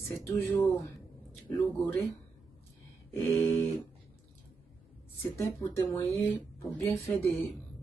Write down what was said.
C'est toujours Logoré. Et c'était pour témoigner, pour bien faire des